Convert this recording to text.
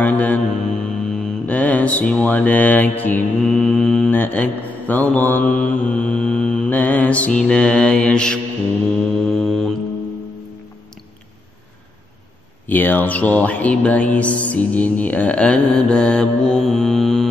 على الناس ولكن أكثر الناس لا يشكرون. يا صاحبي السجن أأرباب.